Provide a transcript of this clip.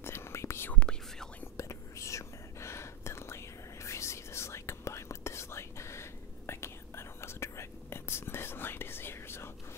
Then maybe you'll be feeling better sooner than later. If you see this light combined with this light, I don't know the direct, it's this light is here, so.